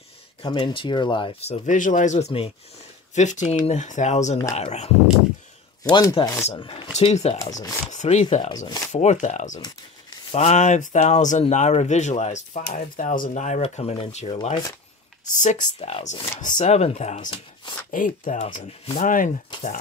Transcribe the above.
come into your life. So visualize with me 15,000 Naira, 1,000, 2,000, 3,000, 4,000, 5,000 Naira. Visualize 5,000 Naira coming into your life. 6,000, 7,000, 8,000, 9,000.